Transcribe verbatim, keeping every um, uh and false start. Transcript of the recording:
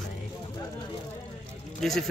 देसी।